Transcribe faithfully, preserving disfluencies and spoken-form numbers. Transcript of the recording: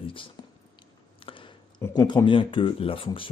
x. On comprend bien que la fonction